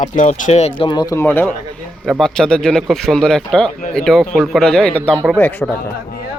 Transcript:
আপনার হচ্ছে একদম নতুন মডেল, এটা বাচ্চাদের জন্য খুব সুন্দর একটা, এটাও ফোল্ড করা যায়, এটার দাম পড়বে 100 টাকা।